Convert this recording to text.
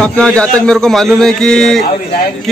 अपना जहाँ तक मेरे को मालूम है कि।